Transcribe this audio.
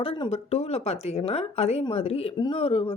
Model number 2ல் பார்த்தீங்கன்னா அதே மாதிரி இன்னொரு.